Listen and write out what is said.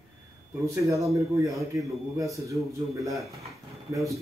पर उससे ज़्यादा मेरे को यहाँ के लोगों का सहयोग जो मिला है, मैं उसकी।